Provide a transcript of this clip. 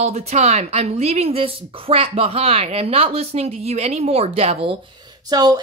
All the time. I'm leaving this crap behind. I'm not listening to you anymore, devil. So